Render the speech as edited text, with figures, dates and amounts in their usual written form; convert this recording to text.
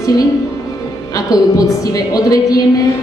Ako ju poctive odvedieme.